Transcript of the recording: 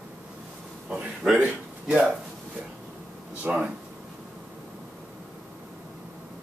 Okay, ready? Yeah. Okay. It's running.